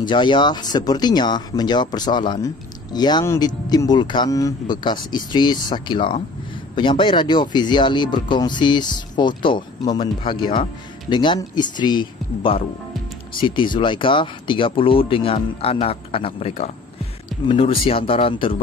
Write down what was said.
Jaya sepertinya menjawab persoalan yang ditimbulkan bekas isteri Shakila. Penyampai radio Fizi Ali berkongsi foto momen bahagia dengan isteri baru, Siti Zulaikha, 30, dengan anak-anak mereka. Menerusi hantaran terbaru.